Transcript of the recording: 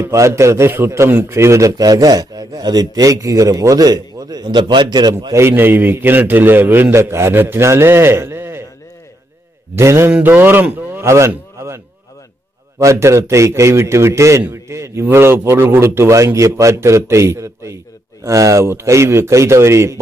பாத்திரத்தை சுத்தம் செய்வதற்காக அதை தேய்க்குகிற போது அந்த பாத்திரம் கை நழுவி கிணற்றிலே விழுந்த காரணத்தினாலே தினந்தோறும் அவன் பாத்திரத்தை கைவிட்டு விட்டேன், இவ்வளவு பொருள் கொடுத்து வாங்கிய பாத்திரத்தை கை தவறி.